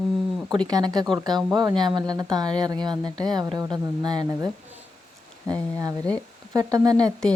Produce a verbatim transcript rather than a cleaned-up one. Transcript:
കുടിക്കാനൊക്കെ കൊടുക്കാകുമ്പോൾ ഞാൻ മെല്ലെ താഴെ ഇറങ്ങി വന്നിട്ട് അവരോട് നിന്നാണത്. അവർ പെട്ടെന്ന് തന്നെ എത്തി.